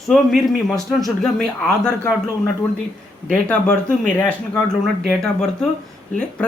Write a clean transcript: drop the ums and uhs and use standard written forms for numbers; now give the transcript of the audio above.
So మీరు మీ must and షుడ్గా మీ ఆధార్ కార్డులో ఉన్నటువంటి date of birth, me ration కార్డులో ఉన్న date of birth.